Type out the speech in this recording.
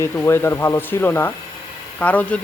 যেহেতু ওয়েদার ভালো ছিল না। কারো যদি।